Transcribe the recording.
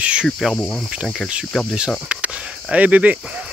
Super beau, hein. Putain, quel superbe dessin. Allez bébé.